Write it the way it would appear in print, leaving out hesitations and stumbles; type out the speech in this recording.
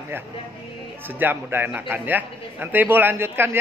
Ya. Sejam udah enakan ya. Nanti Ibu lanjutkan ya.